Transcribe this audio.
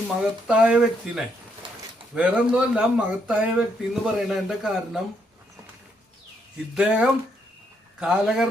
മഹത്തായ വ്യക്തിനെ, വേറെന്തോ അല്ല, മഹത്തായ വ്യക്തി എന്ന് പറയുന്നതിന്റെ കാരണം ഇദ്ദേഹം കാലകർ.